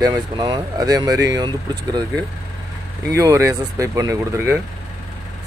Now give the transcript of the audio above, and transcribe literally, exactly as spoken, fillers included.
Damage பண்ணாமல். அதே மாதிரி இங்கே வந்து பிடிச்சிக்கிறதுக்கு இங்கே ஒரு எஸ்எஸ் பைப் பண்ணி கொடுத்துருக்கு.